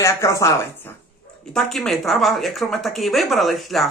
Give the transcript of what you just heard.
Красавиця. І так і ми треба, якщо ми такий вибрали шлях.